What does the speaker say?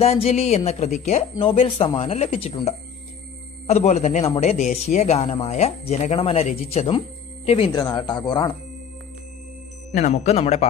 ഗീതാഞ്ജലി എന്ന കൃതിക്ക് നോബൽ സമ്മാനം ലഭിച്ചിട്ടുണ്ട്. അതുപോലെ തന്നെ നമ്മുടെ ദേശീയ ഗാനമായ ജനഗണമന രചിച്ചതും രവീന്ദ്രനാഥ ടാഗോറാണ്. ഇനി നമുക്ക് നമ്മുടെ